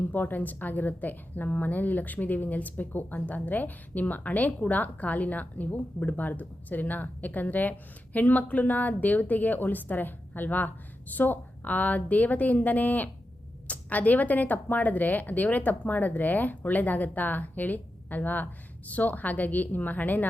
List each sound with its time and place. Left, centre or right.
0.1 s a woman's voice: left